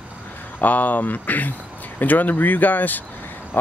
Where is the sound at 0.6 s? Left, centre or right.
Left.